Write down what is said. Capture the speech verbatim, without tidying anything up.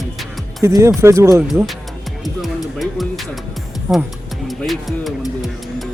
ಇದು ಏನು ಪ್ರೈಸ್ ಕೊಡೋದು ಇದು? ಇದು ಒಂದು ಬೈಕ್ ಉಳಿದಿದೆ ಸರ್ ಇದು. ಹಾಂ. ಒಂದು ಬೈಕ್ ಒಂದು ಒಂದು.